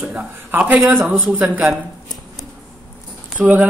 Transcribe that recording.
了。好，胚根要长出初生根，初生根。